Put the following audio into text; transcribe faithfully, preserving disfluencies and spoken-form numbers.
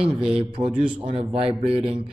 Wave produced on a vibrating.